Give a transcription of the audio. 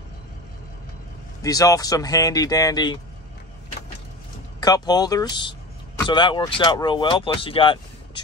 These off some handy dandy cup holders, so that works out real well. Plus you got